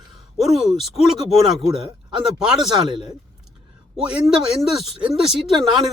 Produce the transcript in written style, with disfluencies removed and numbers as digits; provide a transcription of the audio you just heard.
ஒரு ஸ்கூலுக்கு போனால் கூட அந்த பாடசாலையில் எந்த எந்த எந்த சீட்டில் நான்.